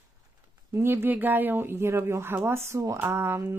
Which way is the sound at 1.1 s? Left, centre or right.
Right.